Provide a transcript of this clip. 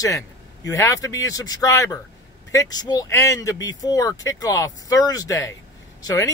You have to be a subscriber. Picks will end before kickoff Thursday. So any